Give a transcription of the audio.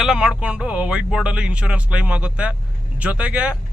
ಎಲ್ಲ ಮಾಡಿಕೊಂಡು white ಬೋರ್ಡಲ್ಲಿ insurance claim ಆಗುತ್ತೆ. ಜೊತೆಗೆ.